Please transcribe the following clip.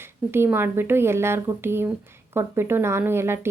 Tea ಮಾಡಿಬಿಟ್ಟು ಎಲ್ಲರಿಗೂ tea ಕೊಟ್ಬಿಟ್ಟು ನಾನು ಎಲ್ಲ ಟೀ.